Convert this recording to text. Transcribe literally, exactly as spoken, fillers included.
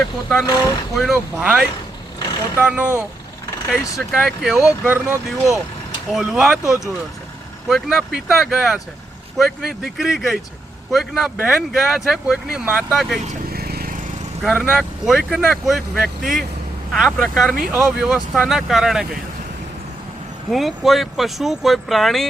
પોતાનો કોઈનો ભાઈ, પોતાનો કહી શકાય કે એવો ઘરનો દીવો ઓલવાતો જોયો છે. કોઈકના પિતા ગયા છે, કોઈકની દીકરી ગઈ છે, કોઈકના બહેન ગયા છે, કોઈકની માતા ગઈ છે. ઘરના કોઈકના કોઈક વ્યક્તિ આ પ્રકારની અવ્યવસ્થાના કારણે ગયા છે. હું કોઈ પશુ, કોઈ પ્રાણી.